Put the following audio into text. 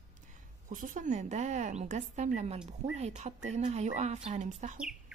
خصوصا ان ده مجسم لما البخور هيتحط هنا هيقع فهنمسحه.